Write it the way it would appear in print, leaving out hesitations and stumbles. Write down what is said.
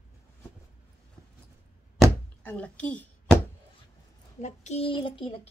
Ang laki. Laki, laki, laki.